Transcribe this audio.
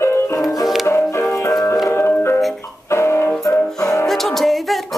Little David.